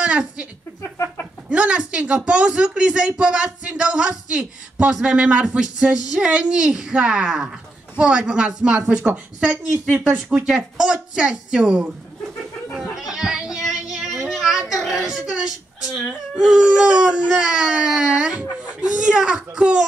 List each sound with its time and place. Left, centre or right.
0.0 s speech: centre
1.5 s speech: centre
10.1 s speech: centre
12.9 s music: centre
14.1 s a sound: centre
14.8 s speech: centre